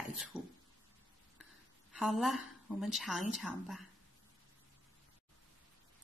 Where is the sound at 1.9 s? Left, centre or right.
Centre.